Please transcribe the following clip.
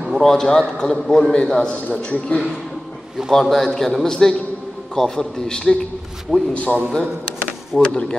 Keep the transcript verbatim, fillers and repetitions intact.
Murojaat qilib bo'lmaydi azizlar, chunki yuqorida aytganimizdek kofir deyishlik u insonni o'ldirgan.